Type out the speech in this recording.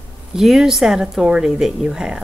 Use that authority that you have.